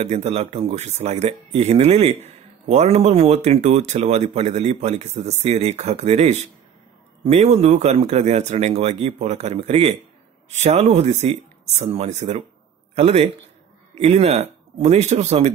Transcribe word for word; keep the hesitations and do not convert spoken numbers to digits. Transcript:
ರಾಜ್ಯಾದ್ಯಂತ ಲಾಕ್ಡೌನ್ ಘೋಷಿಸಲಾಗಿದೆ. ಈ ಹಿನ್ನೆಲೆಯಲ್ಲಿ ವಾರ್ಡ್ ನಂಬರ್ ಮೂವತ್ತೆಂಟು ಛಲವಾದಿಪಾಳ್ಯದಲ್ಲಿ ಪಾಲಿಕೆ ಸದಸ್ಯೆ ರೇಖಾ ಕದಿರೇಶ್ ಮೇ ಒಂದು ಕಾರ್ಮಿಕರ ದಿನಾಚರಣೆ ಅಂಗವಾಗಿ ಪೌರ ಕಾರ್ಮಿಕರಿಗೆ ಶಾಲು ಹೊದಿಸಿ ಸನ್ಮಾನಿಸಿದರು. ಅಲ್ಲದೆ ಇಲ್ಲಿನ ಮುನೇಶ್ವರ ಸ್ವಾಮಿ.